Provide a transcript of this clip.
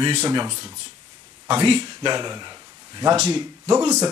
Nisam ja u stranci. A vi? Ne. Znači, dobili ste.